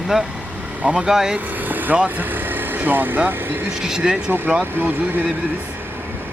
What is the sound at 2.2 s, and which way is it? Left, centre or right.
Speech, right.